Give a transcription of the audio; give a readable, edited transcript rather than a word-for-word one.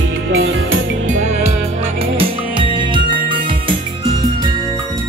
Còn anh và em.